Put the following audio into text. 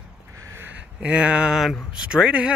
And straight ahead.